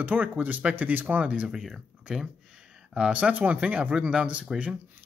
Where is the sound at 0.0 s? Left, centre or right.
Right.